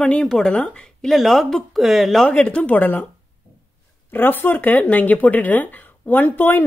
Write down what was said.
பண்ணியும் போடலாம், இல்லை லாக் எடுத்தும் போடலாம். ரஃப் ஒர்க்கை நான் இங்கே போட்டுடுறேன். 1.